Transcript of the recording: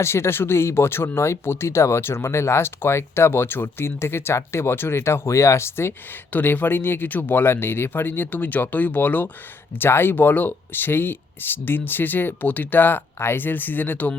আর সেটা শুধু এই বছর নয়, প্রতিটা বছর, মানে লাস্ট কয়েকটা বছর, 3 থেকে 4টে বছর এটা হয়ে আসছে। তো রেফারি নিয়ে কিছু বলার নেই। রেফারি নিয়ে তুমি যতই বলো, যাই বলো, সেই দিন শেষে প্রতিটা আইএসএল সিজনে তোমরা।